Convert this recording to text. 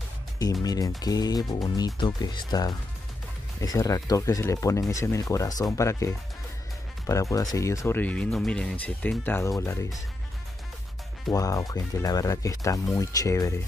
Y miren qué bonito que está. Ese reactor que se le ponen es en el corazón para pueda seguir sobreviviendo. Miren, en 70 dólares. Wow, gente, la verdad que está muy chévere.